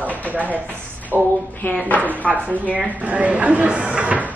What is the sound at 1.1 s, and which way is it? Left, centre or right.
Speech, right.